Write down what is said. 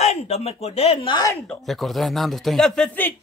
Nando, me acordé de Nando. ¿Se acordó de Nando usted? Cafecito.